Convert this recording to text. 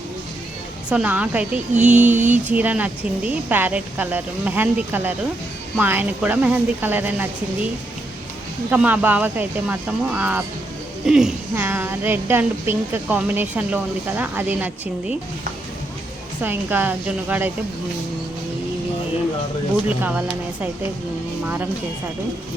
So నాకైతే ఈ చీర నచ్చింది, parrot colour, mehndi colour. మా ఆయనకు కూడా మెహందీ కలరే నచ్చింది. ఇంకా మా బావకైతే మాత్రము ఆ red and pink కాంబినేషన్లో ఉంది కదా, అది నచ్చింది. సో ఇంకా జున్నుగాడైతే ఇవి బూట్లు కావాలనేసి అయితే మారం చేశాడు.